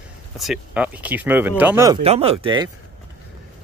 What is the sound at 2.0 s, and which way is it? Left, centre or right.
Speech, right.